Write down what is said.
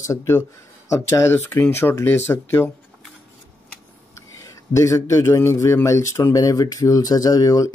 सकते हो। अब चाहे तो स्क्रीनशॉट ले सकते हो। देख सकते हो joining fee, milestone benefit, fuel surcharge।